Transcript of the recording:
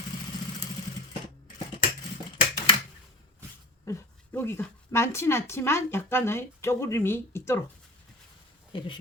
여기가 많진 않지만 약간의 쪼그림이 있도록 해주시면.